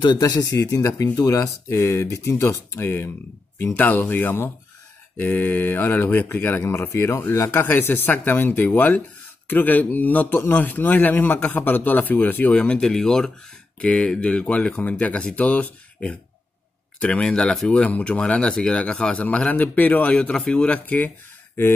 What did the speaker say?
Detalles y distintas pinturas, distintos pintados, digamos. Ahora les voy a explicar a qué me refiero. La caja es exactamente igual. Creo que no es la misma caja para todas las figuras. Sí, obviamente el Igor, del cual les comenté a casi todos, es tremenda la figura, es mucho más grande, así que la caja va a ser más grande. Pero hay otras figuras que